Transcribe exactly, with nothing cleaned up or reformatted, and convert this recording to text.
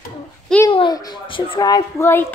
Leave a like, subscribe, like.